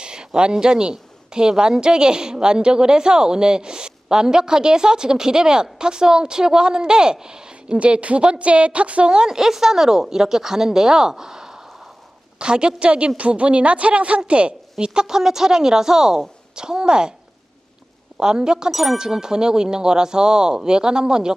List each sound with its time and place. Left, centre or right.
0.0 s a sound: right
0.6 s a woman's voice: right
7.5 s a woman's voice: right
9.1 s a woman's voice: right
12.4 s a woman's voice: right
14.8 s a woman's voice: right
18.2 s a woman's voice: right